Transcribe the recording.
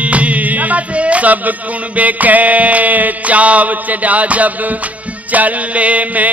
सब कुणबे के चाव चढ़ा जब चले में।